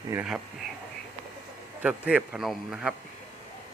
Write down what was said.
นี่นะครับ เจ้าเทพพนมนะครับ